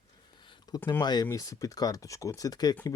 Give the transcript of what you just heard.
Тут немає місця під карточку. Це таке, як ніби.